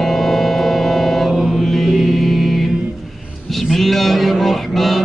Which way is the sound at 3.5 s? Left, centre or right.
Centre.